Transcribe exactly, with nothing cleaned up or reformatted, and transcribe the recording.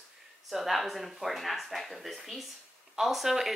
So that was an important aspect of this piece. Also, it